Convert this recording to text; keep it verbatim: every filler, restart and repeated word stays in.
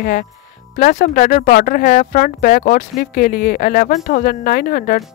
है, plus embroidered border है front, back और स्लीव के लिए। Eleven thousand nine hundred.